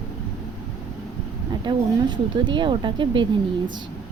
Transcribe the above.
একটা অন্য সুতো দিয়ে ওটাকে বেঁধে নিয়েছি।